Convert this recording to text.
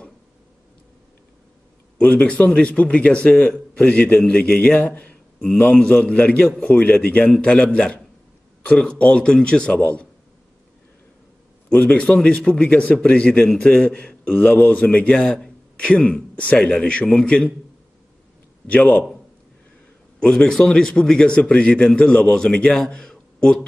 O'zbekiston Respublikasi prezidentligiga nomzodlarga qo'yiladigan talablar. 46-savol. O'zbekiston Respublikasi prezidenti lavozimiga kim saylanishi mumkin? Javob. O'zbekiston Respublikasi prezidenti lavozimiga.